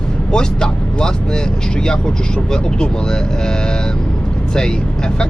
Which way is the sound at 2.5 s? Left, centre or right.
Centre.